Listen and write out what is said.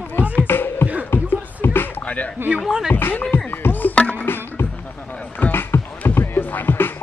You want a cigarette? I did. You want a dinner?